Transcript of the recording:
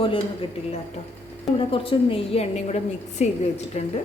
പോലെയൊന്നും കിട്ടില്ല കേട്ടോ. ഇവിടെ കുറച്ച് നെയ്യ് എണ്ണയും കൂടെ മിക്സ് ചെയ്ത് വെച്ചിട്ടുണ്ട്.